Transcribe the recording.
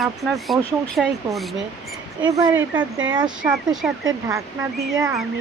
আপনার প্রশংসাই করবে। এবার এটা দেওয়ার সাথে সাথে ঢাকনা দিয়ে আমি